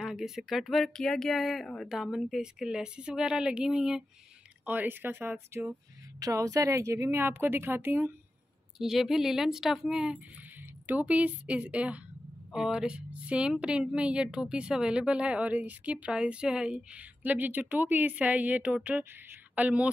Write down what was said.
आगे से cut work किया गया है और दामन पे इसके लेसेस वगैरह लगी हुई हैं। और इसका साथ जो ट्राउज़र है ये भी मैं आपको दिखाती हूँ। ये भी लीलन स्टफ़ में है, 2 पीस और सेम प्रिंट में ये 2 पीस अवेलेबल है। और इसकी प्राइस जो है, मतलब ये जो 2 पीस है ये टोटल ऑलमोस्ट।